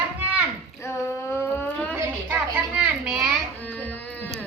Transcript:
ทำงาน เออ ชอบทำงานแหม่ อืม